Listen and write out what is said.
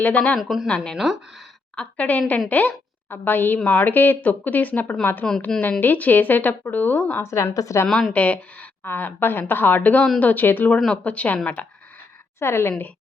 లేదని అనుకుంటున్నాను నేను. అక్కడ ఏంటంటే అబ్బా! ఈ మామిడికాయ తొక్కు తీసినప్పుడు మాత్రం ఉంటుందండి. చేసేటప్పుడు అసలు ఎంత శ్రమ అంటే అబ్బా! ఎంత హార్డ్గా ఉందో, చేతులు కూడా నొప్పి వచ్చాయన్నమాట. సరేలేండి.